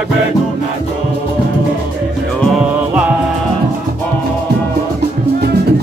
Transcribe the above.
Yehowa.